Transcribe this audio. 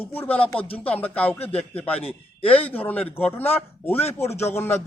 দুপুরবেলা পর্যন্ত আমরা কাউকে দেখতে পাইনি। এই ধরনের ঘটনা উদয়পুর জগন্নাথ।